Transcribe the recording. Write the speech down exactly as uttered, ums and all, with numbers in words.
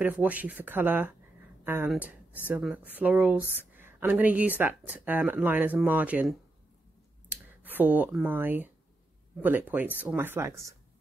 Bit of washi for colour and some florals, and I'm going to use that um, line as a margin for my bullet points or my flags.